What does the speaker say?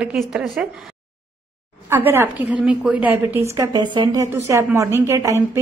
इस तरह से। अगर आपके घर में कोई डायबिटीज़ का पेशेंट है तो उसे आप मॉर्निंग के टाइम पे।